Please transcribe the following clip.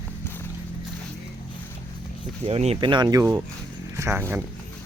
เดี๋ยวนี้ไปนอนอยู่ข้างกัน